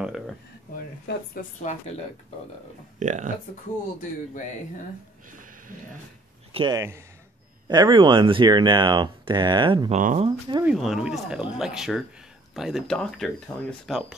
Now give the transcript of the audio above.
Whatever. That's the slacker look, Bolo. Yeah. That's the cool dude way, huh? Yeah. Okay. Everyone's here now. Dad, Mom, everyone. We just had a lecture by the doctor telling us about